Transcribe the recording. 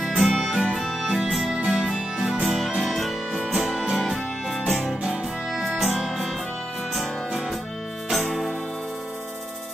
(no speech)